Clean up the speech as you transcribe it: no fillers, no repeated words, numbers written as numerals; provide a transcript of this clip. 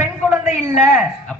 பெண் குழந்தை இல்ல.